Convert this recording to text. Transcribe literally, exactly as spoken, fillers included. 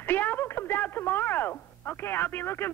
The album comes out tomorrow. Okay, I'll be looking.